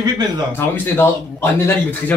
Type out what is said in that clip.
Bitmedi daha. Tamam işte, daha anneler gibi tıkacağım.